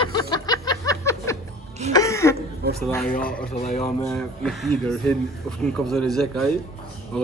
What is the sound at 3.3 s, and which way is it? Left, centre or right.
Speech, left.